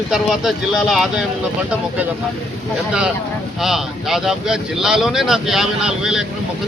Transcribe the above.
తర్వాత జిల్లాలో ఆదాయం ఉన్న పంట మొక్కజొన్న. ఎంత దాదాపుగా జిల్లాలోనే నాకు 54,000 ఎకరం మొక్కజొన్న.